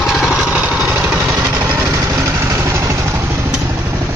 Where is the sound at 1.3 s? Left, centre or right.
Right.